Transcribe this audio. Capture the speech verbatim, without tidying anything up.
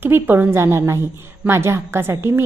की मी पळून जाणार नाही. माझ्या हक्कासाठी मी.